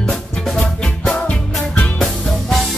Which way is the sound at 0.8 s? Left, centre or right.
Centre.